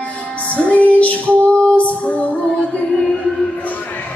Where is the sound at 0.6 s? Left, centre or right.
Left.